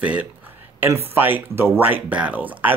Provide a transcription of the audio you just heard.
and fight the right battles. I